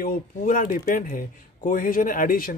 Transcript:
वो पूरा डिपेंड है कोहेजन एडिशन।